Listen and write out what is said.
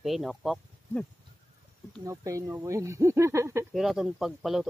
Pay, no coke. No pay, no win. Pero aton pagpaluto.